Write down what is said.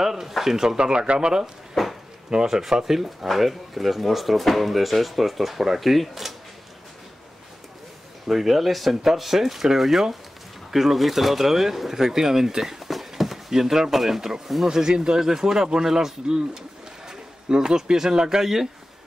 Sin soltar la cámara, no va a ser fácil. A ver, que les muestro por dónde es esto. Esto es por aquí. Lo ideal es sentarse, creo yo, que es lo que hice la otra vez, efectivamente, y entrar para adentro. Uno se sienta desde fuera, pone los dos pies en la calle.